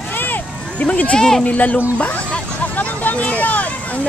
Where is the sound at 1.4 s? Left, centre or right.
Left.